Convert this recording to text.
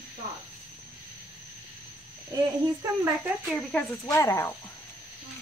Spots. He's coming back up here because it's wet out.